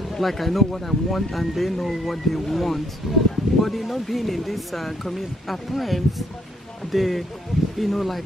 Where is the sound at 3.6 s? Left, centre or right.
Centre.